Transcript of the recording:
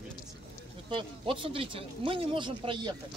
Вот смотрите, мы не можем проехать.